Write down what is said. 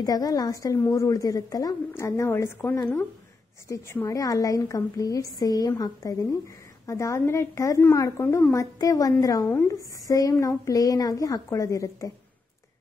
ಇದಾಗ ಲಾಸ್ಟಲ್ಲಿ 3 ಉಳಿದಿರುತ್ತಲ್ಲ, ಅದನ್ನ ಹೊಳಿಸ್ಕೊಂಡು ನಾನು ಸ್ಟಿಚ್ ಮಾಡಿ ಆ line complete same ಹಾಕ್ತಾಯಿದ್ದೀನಿ. ಅದಾದಮೇಲೆ ಟರ್ನ್ ಮಾಡಿಕೊಂಡು ಮತ್ತೆ ಒಂದು ರೌಂಡ್ ಸೇಮ್ ನಾವು ಪ್ಲೇನಾಗಿ ಹಾಕ್ಕೊಳ್ಳೋದಿರುತ್ತೆ.